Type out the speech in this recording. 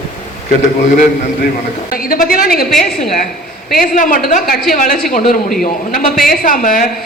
கேட்டுக்கொள்கிறேன். நன்றி, வணக்கம். இதை பற்றிலாம் நீங்கள் பேசுங்க. பேசினா மட்டும்தான் கட்சியை வளர்ச்சி கொண்டு வர முடியும். நம்ம பேசாமல்.